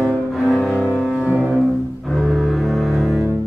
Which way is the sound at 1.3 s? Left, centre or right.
Right.